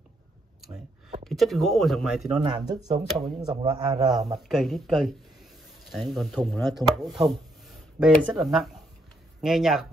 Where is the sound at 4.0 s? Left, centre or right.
Centre.